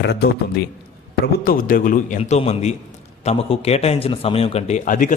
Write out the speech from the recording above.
రద్దవుతుంది. ప్రభుత్వ ఉద్యోగులు ఎంతోమంది తమకు కేటాయించిన సమయం కంటే అధిక